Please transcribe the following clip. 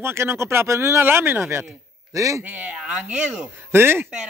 Juan que no han comprado, pero ni una lámina, fíjate. ¿Sí? Sí, han ido. ¿Sí? Pero